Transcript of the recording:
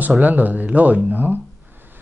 Hablando del hoy, ¿no?